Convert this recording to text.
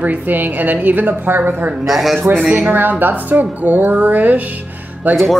Everything, and then even the part with her neck twisting around, that's still gore-ish. Like, it's